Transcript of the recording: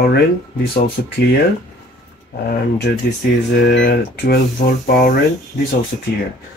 Rail, this also clear, and this is a 12 volt power rail, this also clear.